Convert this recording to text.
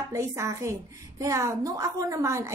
Apply sa akin. Kaya nung ako naman